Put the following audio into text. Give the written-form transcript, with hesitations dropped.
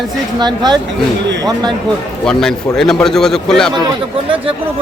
9695194। 194, এই নাম্বারে যোগাযোগ করলে আপনার যোগাযোগ করলে যে কোনো।